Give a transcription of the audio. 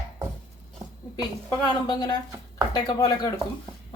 ഇപ്പം കാണുമ്പോൾ ഇങ്ങനെ കട്ടയൊക്കെ പോലൊക്കെ എടുക്കും.